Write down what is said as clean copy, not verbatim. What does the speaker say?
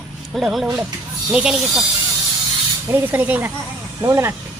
ఉండు ఉండు ఉండు, నీ చేయి తీసుకో, నీ తీసుకో, నీ చేయి. ఇంకా నువ్వు ఉండు. నా.